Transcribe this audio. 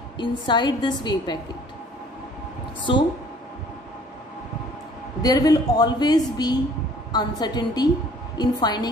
inside this wave packet. So there will always be uncertainty in finding.